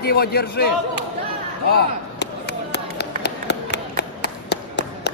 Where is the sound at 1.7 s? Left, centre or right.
Left.